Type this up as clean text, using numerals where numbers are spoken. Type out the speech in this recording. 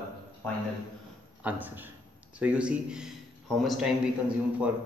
Final answer. So you see how much time we consume for.